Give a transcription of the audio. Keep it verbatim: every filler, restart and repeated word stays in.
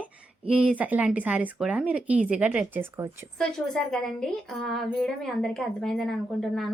ఈ ఇలాంటి శారీస్ కూడా మీరు ఈజీగా డ్రేప్ చేసుకోవచ్చు. సో చూసారు కదండి, వీడియో మీ అందరికీ అర్థమైందని అనుకుంటున్నాను.